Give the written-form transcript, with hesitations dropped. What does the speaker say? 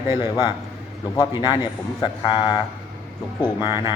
ได้เลยว่าหลวงพ่อพีนาเนี่ยผมศรัทธาหลวงปู่มานาน